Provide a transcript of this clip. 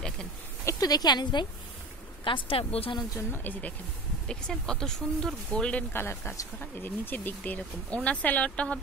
দেখেন একটু দেখি আনিস ভাই কাজটা বোঝানোর জন্য। এই যে দেখেন, দেখেছেন কত সুন্দর গোল্ডেন কালার কাজ করা। এই যে নিচের দিক দিয়ে এরকম ওড়না সালোয়ারটা হবে।